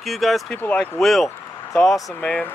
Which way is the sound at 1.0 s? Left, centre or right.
Centre.